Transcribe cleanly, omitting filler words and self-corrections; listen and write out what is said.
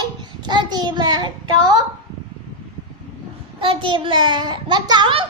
Cho chị mà chó. Cho chị mà bắt trống.